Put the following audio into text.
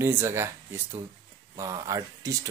जग्गा यस्तो आर्टिस्ट।